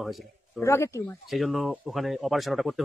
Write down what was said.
হয়েছিল, তো রগের টিউমার, সেই জন্য ওখানে অপারেশন ওটা করতে।